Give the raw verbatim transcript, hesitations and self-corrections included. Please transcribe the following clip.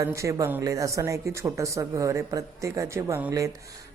बंगले आहेत. असं नाही की छोटंसं घर आहे, प्रत्येकाचे बंगले आहेत.